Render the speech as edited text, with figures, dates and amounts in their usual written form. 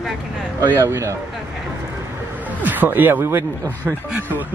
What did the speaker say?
Backing up. Oh yeah, we know. Okay. Yeah, we wouldn't.